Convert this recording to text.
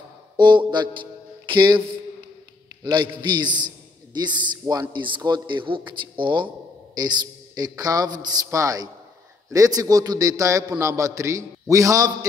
Or that curve like this. This one is called a hooked or a curved spine. Let's go to the type number 3. We have